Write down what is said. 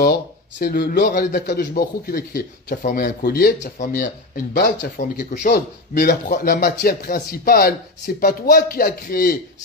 C'est l'or à d'Akadosh Baruch Hu qui l'a créé. Tu as formé un collier, tu as formé une bague, tu as formé quelque chose, mais la matière principale, c'est pas toi qui as créé.